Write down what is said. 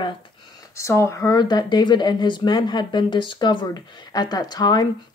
Saul heard that David and his men had been discovered. At that time,